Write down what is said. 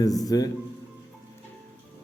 Denizli.